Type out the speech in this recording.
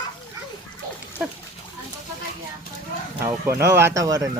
हाव कोण वातावरण.